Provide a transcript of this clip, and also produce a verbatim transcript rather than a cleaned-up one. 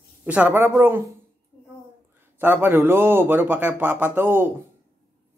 Wis sarapan apa, Bro? Sarapan dulu, baru pakai sepatu.